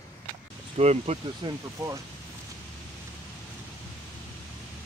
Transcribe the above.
Let's go ahead and put this in for par.